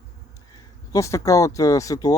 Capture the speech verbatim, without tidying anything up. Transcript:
Ось така от е, ситуація.